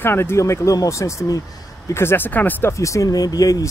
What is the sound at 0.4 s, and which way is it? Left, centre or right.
Speech, left.